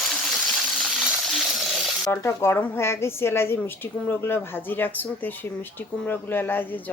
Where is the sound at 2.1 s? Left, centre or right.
Left.